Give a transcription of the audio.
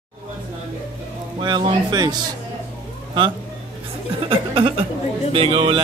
Why a long face? Huh? Big old.